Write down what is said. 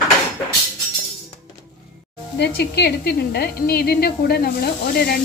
ഇത് ചിക്കി എടുത്തിട്ടുണ്ട്. ഇനി ഇതിന്റെ കൂടെ നമ്മൾ ഒരു 2